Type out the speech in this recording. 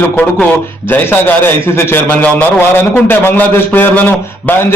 కొడుకు జైషా గారే ICC chairman గా ఉన్నారు. వారు అనుకుంటే బంగ్లాదేశ్ ప్లేయర్లను బ్యాన్.